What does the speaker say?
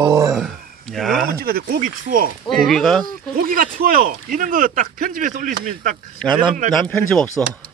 야. 이런 거 찍어야 돼. 고기 추워. 고기가? 고기가 추워요. 이런 거 딱 편집해서 올리시면 딱. 야, 난 편집 없어.